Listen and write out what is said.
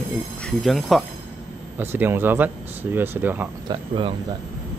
5区间快，20点52分，10月16号在瑞芳站。